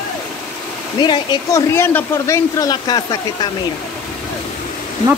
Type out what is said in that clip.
Mira, es corriendo por dentro de la casa que está, mira. No.